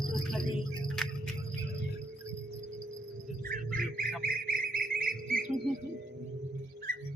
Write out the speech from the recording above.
จุดพอดี จุดซื้อมาลืมครับ